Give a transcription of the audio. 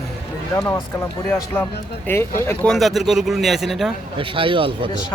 নিজেরাও নামাজ কালাম পড়ে আসলাম। কোন জাতের গরুগুলো নিয়ে আসেন এটা? শাহিওয়াল।